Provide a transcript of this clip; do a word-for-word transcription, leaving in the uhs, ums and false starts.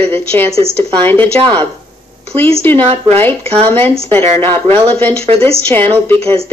The chances to find a job. Please do not write comments that are not relevant for this channel because